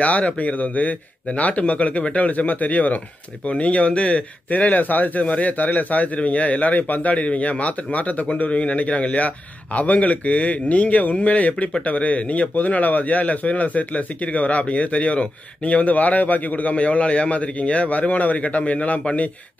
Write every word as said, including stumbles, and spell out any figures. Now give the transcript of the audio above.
யார் அப்படிங்கிறது வந்து இந்த நாட்டு மக்களுக்கு வெட்ட வெளிச்சமாக தெரிய வரும். இப்போ நீங்கள் வந்து திரையில் சாதிச்சது மாதிரியே தரையில் சாதிச்சிருவீங்க, எல்லாரையும் பந்தாடிடுவீங்க, மாற்ற மாற்றத்தை கொண்டு வருவீங்கன்னு நினைக்கிறாங்க இல்லையா? அவங்களுக்கு நீங்கள் உண்மையிலே எப்படிப்பட்டவர், நீங்கள் பொதுநலவாதியா இல்லை சுயநல சேட்டில் சிக்கியிருக்கவரா அப்படிங்கிறது தெரிய வரும். நீங்கள் வந்து வாடகை பாக்கி கொடுக்காம எவ்வளோ நாள் ஏமாத்திருக்கீங்க, வருமான வரி கட்டாமல் என்னெல்லாம் பண்ணி